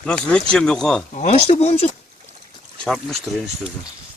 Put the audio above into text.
Nasıl hiç yem yok ha? Aha işte boncuk. Çarpmıştır enişte o zaman.